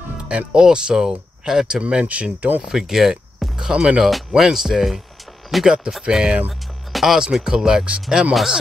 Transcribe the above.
And also, had to mention, don't forget, coming up Wednesday, you got the fam, Osmic Collects, and myself.